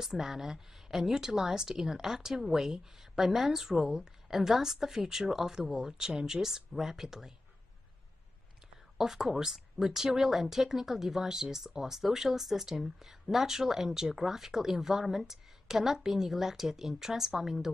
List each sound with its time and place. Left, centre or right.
0.0 s speech: centre
8.9 s speech: centre